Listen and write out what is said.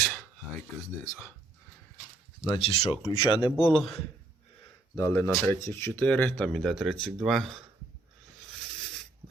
Гайка знизу. Значить що, ключа не було. Дали на 34, там іде 32.